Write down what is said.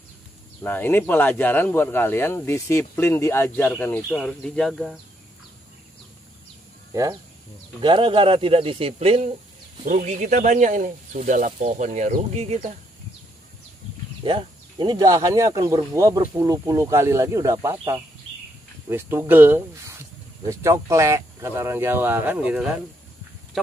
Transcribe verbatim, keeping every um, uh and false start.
Nah, ini pelajaran buat kalian, disiplin diajarkan itu harus dijaga. Ya. Gara-gara tidak disiplin, rugi kita banyak ini. Sudahlah pohonnya rugi kita. Ya, ini dahannya akan berbuah berpuluh-puluh kali lagi udah patah. Wis tugel, wis coklek kata orang Jawa kan gitu kan.